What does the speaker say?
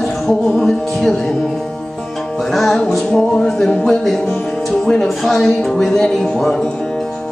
Hole at killing, but I was more than willing to win a fight with anyone.